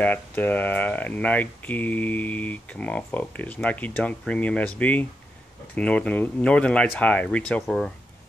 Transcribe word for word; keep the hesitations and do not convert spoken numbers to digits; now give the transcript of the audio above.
Got the Nike, come on, focus, Nike Dunk Premium S B, Northern Northern Lights High, retail for